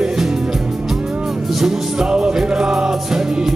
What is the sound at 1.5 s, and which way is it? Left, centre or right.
Music, centre.